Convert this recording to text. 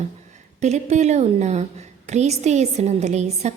ఫిలిప్పీలో ఉన్న క్రీస్తు యేసునందలి.